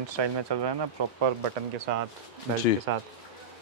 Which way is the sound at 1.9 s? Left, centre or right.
Right.